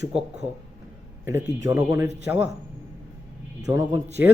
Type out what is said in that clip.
কক্ষ, এটা কি জনগণের চাওয়া? জনগণ চেয়ে।